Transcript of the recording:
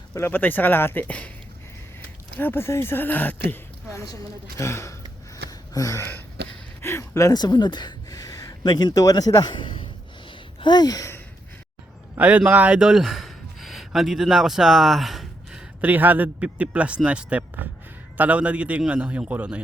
Wala pa tayo sa kalahati. Wala pa tayo sa kalahati. Wala na sumunod. Wala na sumunod. Naghintuan na sila. Ay. Ayun mga idol. Andito na ako sa 350 plus na step. Tanaw na dito yung ano, yung corona.